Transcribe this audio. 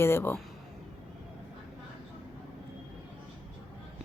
দেব।